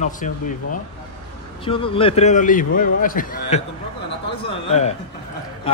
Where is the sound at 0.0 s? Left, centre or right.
Left.